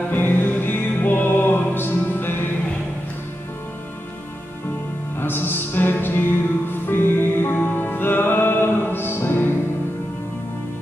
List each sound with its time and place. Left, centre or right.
0.1 s music: left
5.2 s music: left